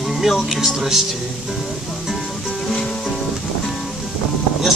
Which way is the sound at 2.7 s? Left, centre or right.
Centre.